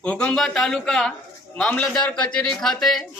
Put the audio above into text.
ઘોઘંબા તાલુકા મામલતદાર કચેરી ખાતે.